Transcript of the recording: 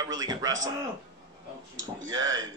Really good wrestling. Yeah.